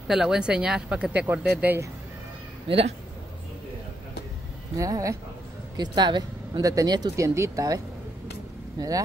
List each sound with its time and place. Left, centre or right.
0.1 s speech: centre
4.7 s speech: right
5.8 s speech: right
6.6 s speech: right
7.2 s speech: right